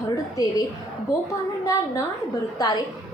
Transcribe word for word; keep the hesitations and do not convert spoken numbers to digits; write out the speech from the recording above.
ಹೊರಡುತ್ತೇವೆ. ಗೋಪಾಲಣ್ಣ ನಾಳೆ ಬರುತ್ತಾರೆ.